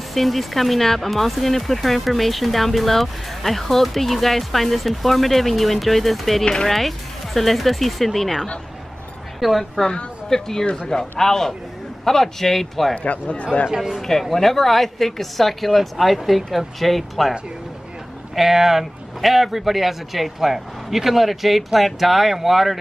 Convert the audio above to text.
Cyndi's coming up. I'm also going to put her information down below. I hope that you guys find this informative and you enjoy this video, right? So let's go see Cyndi now. Succulent from 50 years ago, aloe. How about jade plant? Got what's that? Okay, whenever I think of succulents, I think of jade plant. And everybody has a jade plant. You can let a jade plant die and water it.